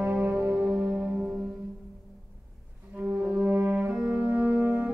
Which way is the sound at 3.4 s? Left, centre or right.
Centre.